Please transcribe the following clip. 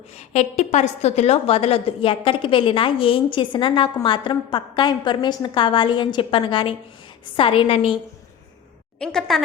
ఎట్టి పరిస్థితుల్లో వదలొద్దు. ఎక్కడికి వెళ్ళినా ఏం చేసినా నాకు మాత్రం పక్కా ఇన్ఫర్మేషన్ కావాలి అని చెప్పాను. కానీ సరేనని ఇంకా తన.